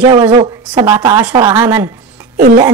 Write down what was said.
يتجاوز 17 عاما، إلا.